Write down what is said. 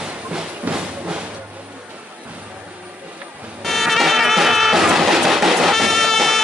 (no speech)